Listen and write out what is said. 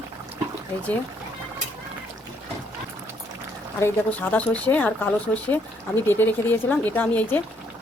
এই যে, আর এই দেখো সাদা সর্ষে আর কালো সর্ষে আমি বেটে রেখে দিয়েছিলাম, এটা আমি এই যে।